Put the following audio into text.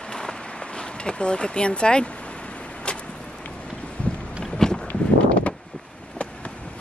Take a look at the inside.